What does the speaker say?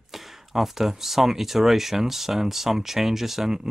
After some iterations and some changes and